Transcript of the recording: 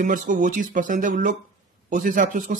को वो चीज पसंद है, वो लोग उस हिसाब से उसको।